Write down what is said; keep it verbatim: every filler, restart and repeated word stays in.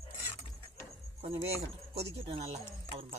கொஞ்சம் வேகட்டும், கொதிக்கட்டும் நல்லா. அப்புறம்.